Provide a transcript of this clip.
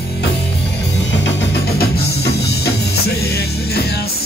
Sickness.